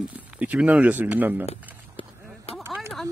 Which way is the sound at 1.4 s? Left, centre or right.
Left.